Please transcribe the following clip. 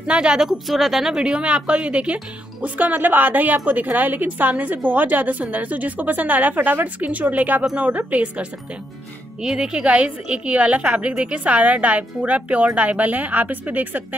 इतना ज़्यादा खूबसूरत है ना, वीडियो में आपका ये देखिए उसका मतलब आधा ही आपको दिख रहा है, लेकिन सामने से बहुत ज़्यादा सुंदर है। तो जिसको पसंद आ रहा है फटाफट स्क्रीनशॉट लेके आप अपना ऑर्डर प्लेस कर सकते हैं। ये देखिए गाइज, एक ये वाला फैब्रिक देखिए, सारा डाई पूरा प्योर डाइबल है, आप इस पे देख सकते हैं।